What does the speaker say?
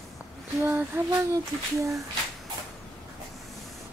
공주야, 사랑해, 두디야.